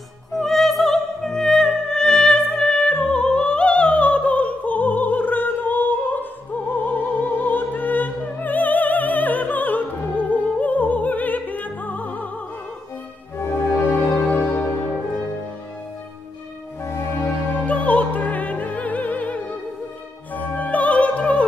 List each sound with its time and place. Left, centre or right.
0.4 s music: centre; by 12.3 s left
13.4 s music: left
16.8 s music: left
17.6 s opera: centre